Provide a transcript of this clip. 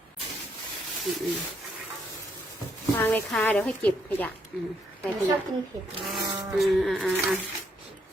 วางเลยค่ะเดี๋ยวให้เก็บขยะใส่ขยะ หนูชอบกินเผ็ดมาก อ่า